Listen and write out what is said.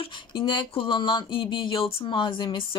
Yine kullanılan iyi bir yalıtım malzemesi.